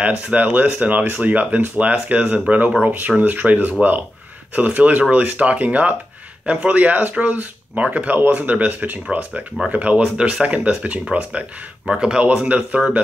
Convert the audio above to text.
Adds to that list, and obviously you got Vince Velasquez and Brent Oberholtzer in this trade as well. So the Phillies are really stocking up. And for the Astros, Mark Appel wasn't their best pitching prospect. Mark Appel wasn't their second best pitching prospect. Mark Appel wasn't their third best.